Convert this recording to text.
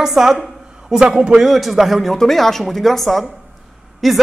Engraçado. Os acompanhantes da reunião também acham muito engraçado. E Zé